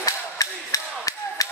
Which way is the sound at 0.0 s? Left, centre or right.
Left.